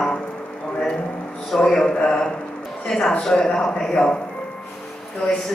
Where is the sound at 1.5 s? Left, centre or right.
Centre.